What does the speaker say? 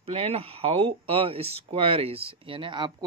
Explain how a square is, यानी आपको।